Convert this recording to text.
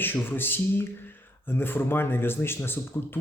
Що в Росії неформальна в'язнична субкультура.